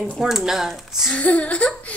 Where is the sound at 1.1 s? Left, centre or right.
Left.